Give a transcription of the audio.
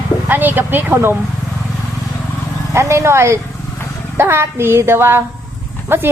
อันนี้กะปิกขนม อันน้อยๆ ตาฮักดี แต่ว่ามันสิ